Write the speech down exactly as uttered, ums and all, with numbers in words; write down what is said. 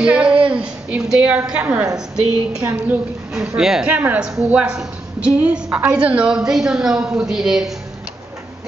Yes. If they are cameras, they can look in front Yeah. of cameras. Who was it? Yes. I don't know. They don't know who did it.